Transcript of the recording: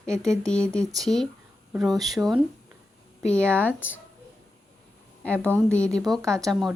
এতে দিয়ে দিচ্ছি রসুন, পেঁয়াজ এবং দিয়ে দিব কাঁচামরিচ।